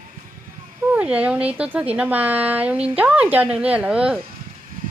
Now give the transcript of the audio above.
Ui, giờ trong đi tôi cho thì nó mà trong đi cho cho đừng liền lỡ.